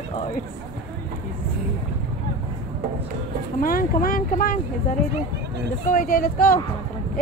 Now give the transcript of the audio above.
He's asleep. Come on, come on, come on. Is that AJ? Yes. Let's go, AJ, let's go. Come on, come on.